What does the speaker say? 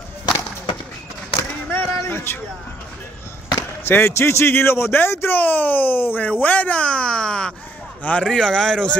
Primera limpia. Se chichi kilo por dentro. ¡Qué buena! Arriba, caballero.